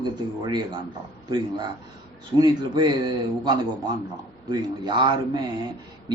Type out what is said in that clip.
வழியை காண்றான். புரியுங்களா? சூனியத்தில் போய் உட்காந்துக்கோப்பான்றான். புரியுங்களா? யாருமே.